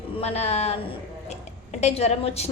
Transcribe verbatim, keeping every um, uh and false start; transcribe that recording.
మన అంటే జ్వరం వచ్చిన.